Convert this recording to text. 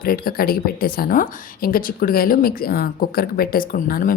సపరేట్గా కడిగి పెట్టేశాను. ఇంకా చిక్కుడుకాయలు కుక్కర్కి పెట్టేసుకుంటున్నాను. మేము.